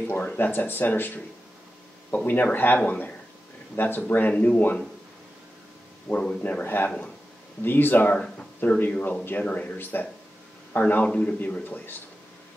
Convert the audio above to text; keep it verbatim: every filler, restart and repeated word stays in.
For it. That's at Center Street. But we never had one there. That's a brand new one where we've never had one. These are thirty-year-old generators that are now due to be replaced.